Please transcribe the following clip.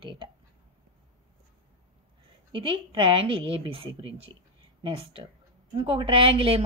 Theta. ఇది triangle ABC గురించి. Next ఇంకొక ట్రయాంగిల్.